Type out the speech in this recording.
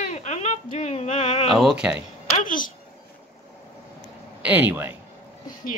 I'm not doing that. Oh, okay. I'm just... Anyway. Yeah.